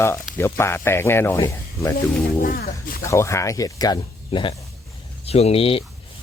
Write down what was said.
เดี๋ยวป่าแตกแน่นอนมาดู เขาหาเห็ดกันนะฮะ ช่วงนี้